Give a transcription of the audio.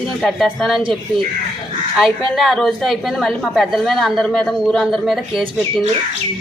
నేను కట్టేస్తానని చెప్పి అయిపోయింది. ఆ రోజుతో అయిపోయింది. మళ్ళీ మా పెద్దల మీద అందరి మీద ఊరు అందరి మీద కేసు పెట్టింది.